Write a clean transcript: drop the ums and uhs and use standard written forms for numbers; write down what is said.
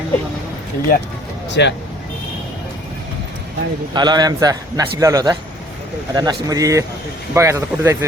ठीक आहे. अच्छा, आलो आम्ही आमचा नाशिकला आलो होता. आता नाशिकमध्ये बघायचं आता कुठं जायचं.